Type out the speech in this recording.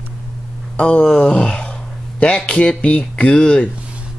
Oh, that can't be good.